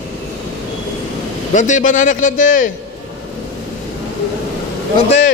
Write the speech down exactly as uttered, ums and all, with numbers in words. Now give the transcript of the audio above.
Dante, banana Dante. Dante.